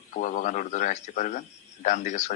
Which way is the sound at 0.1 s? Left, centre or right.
Left.